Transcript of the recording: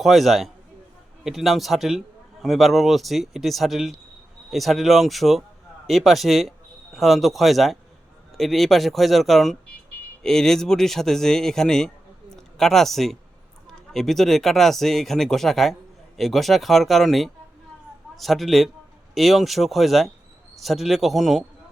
ক্ষয় যায়। এটির নাম সাটিল। আমি বারবার বলছি, এটি সাটিল। এই সাটিলের অংশ এই পাশে সাধারণত ক্ষয় যায়। এটি এই পাশে ক্ষয় যাওয়ার কারণ এই রেজবডির সাথে যে এখানে কাটা আছে, এই ভিতরে কাটা আছে, এখানে ঘষা খায়। এই ঘষা খাওয়ার কারণে সাটিলের এই অংশ ক্ষয় যায়। সাটিলে কখনো।